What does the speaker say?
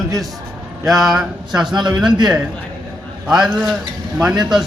आमची या शासनाला विनंती आहे. आज मान्य.